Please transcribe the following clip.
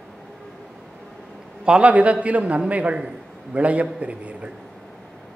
பல விதத்திலும் நன்மைகள் விளையப் பெறுவீர்கள்.